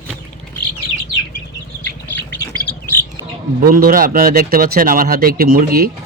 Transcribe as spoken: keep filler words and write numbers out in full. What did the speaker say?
বন্ধুরা, আপনারা দেখতে পাচ্ছেন আমার হাতে একটি মুরগি।